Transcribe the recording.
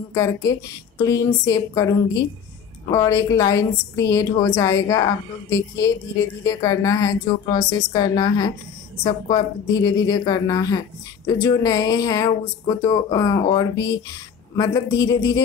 करके clean shape करूँगी और एक लाइंस क्रिएट हो जाएगा। आप लोग देखिए, धीरे धीरे करना है, जो प्रोसेस करना है सबको आप धीरे धीरे करना है। तो जो नए हैं उसको तो और भी मतलब धीरे धीरे।